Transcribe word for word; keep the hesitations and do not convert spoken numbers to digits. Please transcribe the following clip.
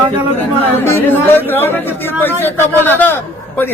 तुम्ही मुंबईत राहून किती पैसे कमवले ना, पण.